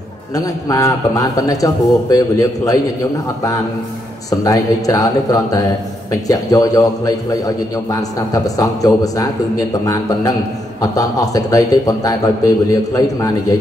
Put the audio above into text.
ហ្នឹងហើយ មកប្រហែលប៉ុណ្ណេះចុះ ព្រោះពេលវេលាខ្លីញាតិញោមណា អត់បានសម្ដែងអីច្រើនទេ គ្រាន់តែបញ្ជាក់យកខ្លីៗឲ្យញាតិញោមបានស្ដាប់ថា ព្រះសង្ឃចូលវស្សាគឺមានប្រមាណប៉ុណ្ណឹង អត់ទាន់អស់សេចក្តីទេ ប៉ុន្តែដោយពេលវេលាខ្លី អាត្មានិយាយ។